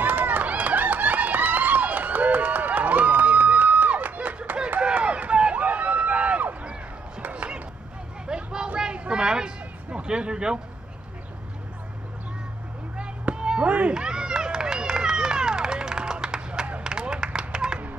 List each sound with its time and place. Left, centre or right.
0.0 s run: right
5.3 s run: right
7.2 s a sound: right
8.3 s vehicle: right
8.7 s a sound: right
12.9 s chop: right
13.7 s run: right
13.9 s run: centre